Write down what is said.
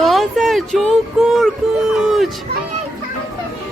Asel çok korkunç.